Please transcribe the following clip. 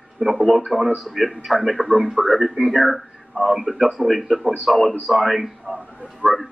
Below Kona, so we try and make a room for everything here. But definitely, definitely solid design, rugged.